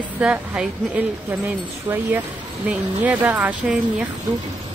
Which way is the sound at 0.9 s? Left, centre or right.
Right.